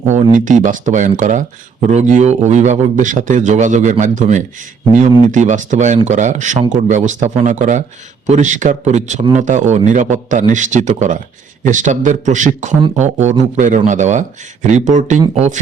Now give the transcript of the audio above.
ও নীতি বাস্তবায়ন করা, রোগী ও অভিভাবকদের সাথে যোগাযোগের মাধ্যমে নিয়ম নীতি বাস্তবায়ন করা, সংকট ব্যবস্থাপনা করা, পরিষ্কার পরিচ্ছন্নতা ও নিরাপত্তা নিশ্চিত করা, স্টাফদের প্রশিক্ষণ ও অনুপ্রেরণা দেওয়া, রিপোর্টিং ও।